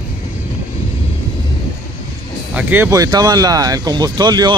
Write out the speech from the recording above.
Aquí depositaban el combustóleo.